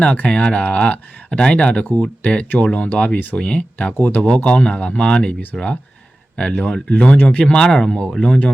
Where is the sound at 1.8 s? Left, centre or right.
Left.